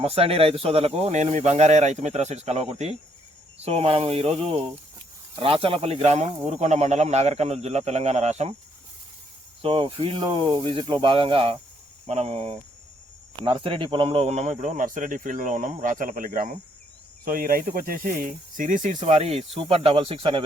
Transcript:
నమస్తే అండి రైతు సోదరులకు, నేను మీ బంగారే రైతు మిత్ర సీడ్స్ కల్వకుర్తి. సో మనం ఈరోజు రాచలపల్లి గ్రామం, ఊరుకొండ మండలం, నాగర్ కర్నూలు జిల్లా, తెలంగాణ రాష్ట్రం. సో ఫీల్డ్ విజిట్లో భాగంగా మనము నర్సిరెడ్డి పొలంలో ఉన్నాము. ఇప్పుడు నర్సిరెడ్డి ఫీల్డ్లో ఉన్నాం, రాచలపల్లి గ్రామం. సో ఈ రైతుకు వచ్చేసి సిరి సీడ్స్ వారి సూపర్ 66 అనే